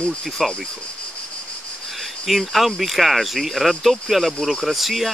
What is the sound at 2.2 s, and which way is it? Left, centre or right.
Speech, centre.